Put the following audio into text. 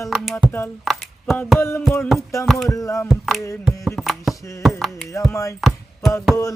মাতাল পাগল মনটা মরলাম প্রেমের বিষে, আমায় পাগল।